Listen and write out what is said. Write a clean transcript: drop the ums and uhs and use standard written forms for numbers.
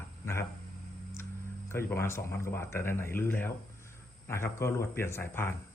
นะครับ ก็อยู่ประมาณ 2,000 กว่าบาทแต่ไหนๆรื้อแล้ว นะครับ ก็ลวดเปลี่ยนสายพาน